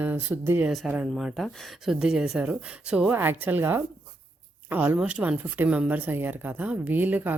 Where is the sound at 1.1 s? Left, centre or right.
Centre.